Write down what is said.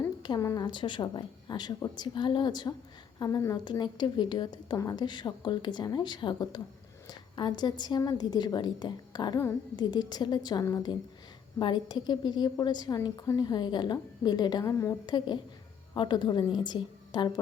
কেমন আছো সবাই? আশা করছি ভালো আছো। আমার নতুন একটি ভিডিওতে তোমাদের সকলকে জানাই স্বাগত। আজ যাচ্ছি আমার দিদির বাড়িতে, কারণ দিদির ছেলের জন্মদিন। বাড়ির থেকে বেরিয়ে পড়েছে অনেকক্ষণই হয়ে গেল। বেলেডাঙ্গা মোড় থেকে অটো ধরে নিয়েছি। তারপর।